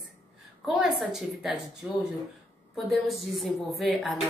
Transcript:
Com essa atividade de hoje, podemos desenvolver a